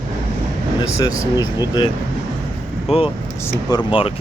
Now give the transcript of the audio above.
Несе службу де? По супермаркету.